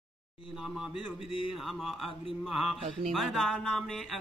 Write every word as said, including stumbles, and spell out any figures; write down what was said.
नाम विधि नाम अग्निमः वरदा नामने।